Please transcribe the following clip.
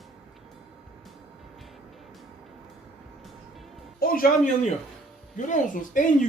Ocağım yanıyor. Görüyor musunuz? En